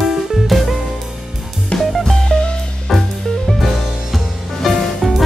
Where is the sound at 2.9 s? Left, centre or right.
Centre.